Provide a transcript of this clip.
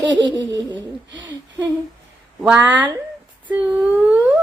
One, two.